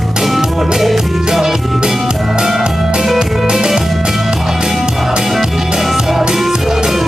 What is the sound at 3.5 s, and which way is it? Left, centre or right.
Music, centre.